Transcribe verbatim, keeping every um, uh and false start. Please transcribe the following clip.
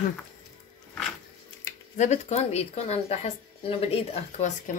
إذا بدكم بايدكم، أنا لاحظت انه بالايد اكوس كمان.